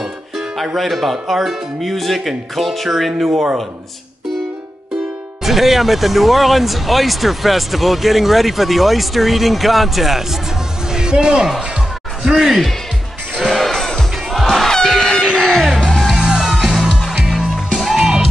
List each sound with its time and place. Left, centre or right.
0.7 s speech: centre
5.4 s speech: centre
10.9 s music: right
12.2 s speech: centre
13.6 s music: centre
14.3 s music: centre
16.1 s music: centre